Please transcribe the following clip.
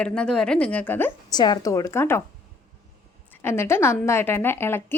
വരുന്നത് വരെ നിങ്ങൾക്കത് ചേർത്ത് കൊടുക്കാം കേട്ടോ. എന്നിട്ട് നന്നായിട്ട് തന്നെ ഇളക്കി.